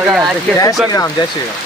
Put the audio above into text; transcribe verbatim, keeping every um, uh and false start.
Jai Shri Ram, Jai Shri Ram.